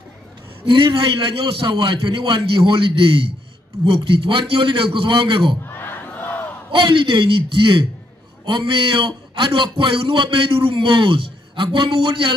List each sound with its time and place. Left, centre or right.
0.7 s a man's voice: right
5.6 s crowd: left
6.7 s a man's voice: right